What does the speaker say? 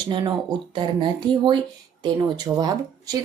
પ્રશ્નનો ઉત્તર નથી હોય તેનો જવાબ.